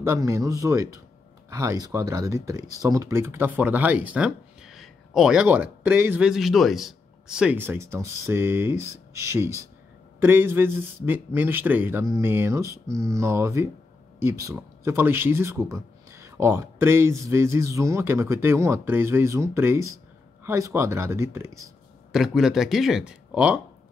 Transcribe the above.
Dá menos 8. Raiz quadrada de 3. Só multiplica o que está fora da raiz, né? Ó, e agora? 3 vezes 2, 6. Aí, então, 6x. 3 vezes menos 3 dá menos 9y. Se eu falei x, desculpa. Ó, 3 vezes 1, aqui é meu 51, ó, 3 vezes 1, 3, raiz quadrada de 3. Tranquilo até aqui, gente? Ó.